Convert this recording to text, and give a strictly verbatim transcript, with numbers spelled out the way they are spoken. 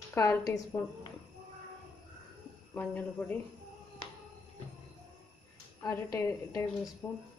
കാൽ ടീസ്പൂൺ മഞ്ഞൾപ്പൊടി, അര ടേ ടേബിൾ സ്പൂൺ.